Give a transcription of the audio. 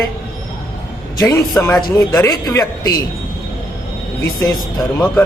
જૈન સમાજની દરેક વ્યક્તિ વિશેષ ધર્મ.